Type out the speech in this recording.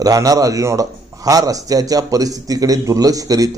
राहणार अर्जुनवाड हा रस्त्याच्या परिस्थितीकडे दुर्लक्ष करीत.